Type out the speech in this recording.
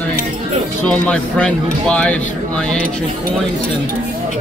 I saw my friend who buys my ancient coins, and